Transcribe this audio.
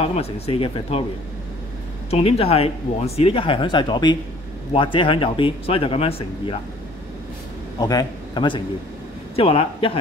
咁啊乘四嘅 factorial。重點就係黃氏咧，一係響晒左邊，或者響右邊，所以就咁樣乘二啦。OK，咁樣乘二，即係話啦，一係。